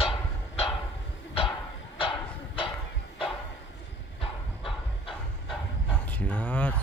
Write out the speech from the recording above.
За.